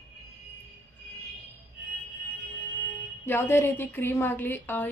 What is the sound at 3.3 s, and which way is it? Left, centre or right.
A woman's voice, centre.